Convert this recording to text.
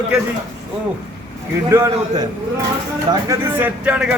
ഓ കിടുവാണ് മുത്തേ, സംഗതി സെറ്റാണ്.